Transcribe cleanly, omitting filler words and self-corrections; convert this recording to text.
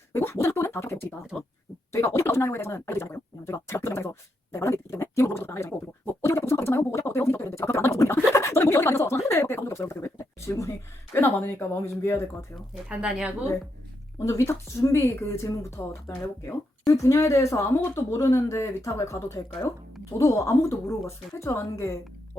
그리고 모든 학교는 다 합격의 법칙이 있다. 그렇죠? 저희가 어디 학교 나오셨나요에 대해서는 알려드리지 않을 거예요. 왜냐면 저희가 제가 그 영상에서 네, 말한 게 있기 때문에 DM 물어보셔도 안 알려드리고, 그리고 뭐 어디 학교 무슨 학과 괜찮아요? 뭐 어디 학과 어때요? 분위기 어때요? 이랬는데 제가 학교를 안 다녀서 모릅니다. 저는 몸이 어디가 아니어서 저는 한 군데밖에 가본 적이 없어요. 학교를. 네. 질문이 꽤나 많으니까 마음의 준비해야 될 것 같아요. 네, 단단히 하고. 네. 먼저 위탁 준비 그 질문부터 답변을 해볼게요. 그 분야에 대해서 아무것도 모르는데 위탁을 가도 될까요? 저도 아무것도 모르고 갔어요. 할 줄 아는 게.